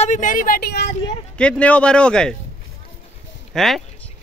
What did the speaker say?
अभी मेरी बैटिंग आ रही है। कितने ओवर हो गए हैं?